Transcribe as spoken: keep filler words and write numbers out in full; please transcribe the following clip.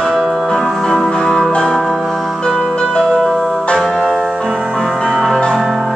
(no speech)